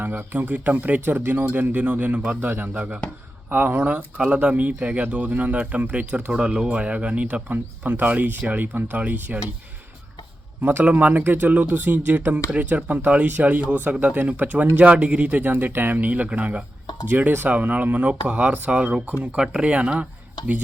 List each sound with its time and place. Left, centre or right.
0.0 s a man's voice: right
10.6 s a man's voice: right
19.4 s a man's voice: centre